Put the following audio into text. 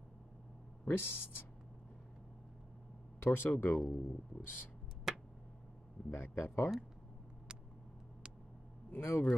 Wrist. Torso goes back that far. No real